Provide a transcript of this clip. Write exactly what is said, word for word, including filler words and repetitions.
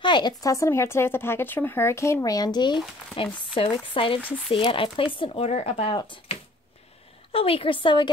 Hi, it's Tess and I'm here today with a package from Hurricane Randy. I'm so excited to see it. I placed an order about a week or so ago.